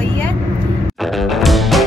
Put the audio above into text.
है।